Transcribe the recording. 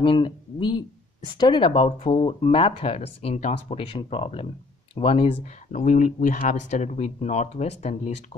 We studied about four methods in transportation problem. One is we have studied with northwest, then least.